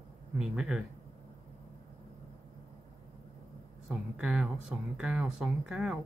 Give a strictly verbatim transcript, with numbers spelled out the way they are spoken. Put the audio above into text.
มีไหมเอ่ย สองเก้าสองเก้าสองเก้า